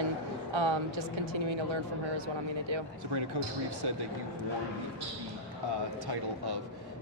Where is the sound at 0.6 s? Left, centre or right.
Right.